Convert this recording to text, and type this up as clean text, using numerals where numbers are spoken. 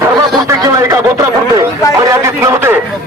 धर्मापुरते किंवा एका गोत्रापुरते मर्यादित नव्हते.